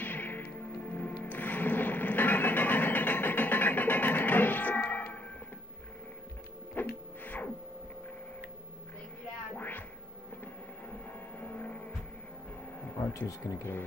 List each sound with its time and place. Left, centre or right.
0.0 s music: left
6.7 s a sound: left
9.6 s music: left
10.4 s vehicle: left
12.8 s a sound: left
13.4 s speech: left